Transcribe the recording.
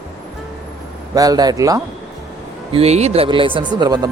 Valid ആയിട്ടുള്ള UAE driving licence നിർബന്ധമാണ്.